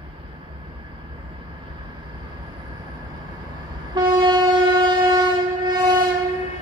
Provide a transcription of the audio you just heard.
(no speech)